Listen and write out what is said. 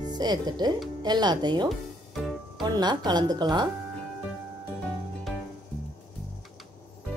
சேர்த்துட்டு எல்லாத்தையும் ஒன்றா கலந்துக்கலாம்.